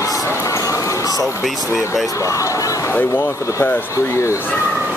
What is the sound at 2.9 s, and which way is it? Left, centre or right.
Speech, left.